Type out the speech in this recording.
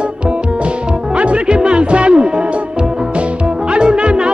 Afiriki mansalu, alu nana.